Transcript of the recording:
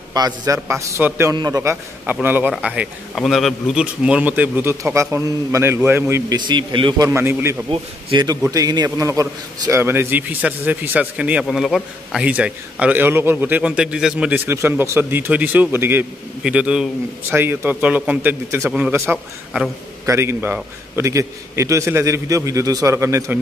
5553 টকা আপোনালোকৰ আহে। আপোনালোকে ব্লুটুথ, মোৰ মতে ব্লুটুথ থকাখন মানে লোৱাই মই বেছি ভেলু ফৰ মানি বুলি ভাবোঁ, যিহেতু গোটেইখিনি আপোনালোকৰ মানে যি ফিচাৰ্ছ আছে, ফিচাৰ্ছখিনি আপোনালোকৰ আহি যায়। আৰু এওঁলোকৰ গোটেই কণ্টেক্ট ডিটেইলছ মই ডিছক্ৰিপশ্যন বক্সত দি থৈ দিছোঁ। গতিকে ভিডিঅ'টো চাই তলৰ কণ্টেক্ট ডিটেইলছ আপোনালোকে চাওক আৰু গাড়ী কিনিব আহক। গতিকে এইটো আছিল আজিৰ ভিডিঅ'। ভিডিঅ'টো চোৱাৰ কাৰণে ধন্যবাদ।